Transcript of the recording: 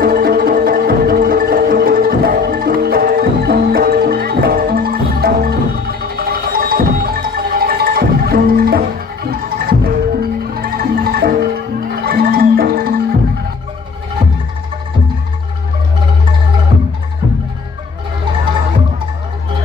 (no speech)